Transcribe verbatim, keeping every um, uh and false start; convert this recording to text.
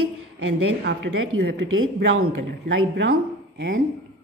And then after that you have to take brown color, light brown and